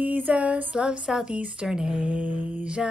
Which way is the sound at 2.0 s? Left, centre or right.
Right.